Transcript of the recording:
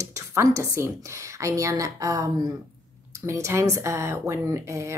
To fantasy. I mean, many times when